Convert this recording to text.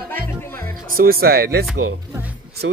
Suicide, let's go.